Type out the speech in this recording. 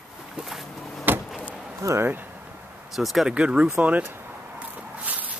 Alright, so it's got a good roof on it.